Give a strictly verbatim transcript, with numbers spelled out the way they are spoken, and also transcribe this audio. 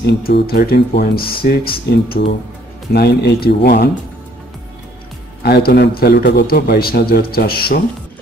Into thirteen point six into nine eighty one. আয়তনের ভ্যালুটা কত? বাইশ হাজার চারশো।